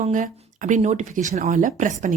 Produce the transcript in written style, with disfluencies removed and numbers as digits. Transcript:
அப்படியே notification ஆலில் press பண்ணி.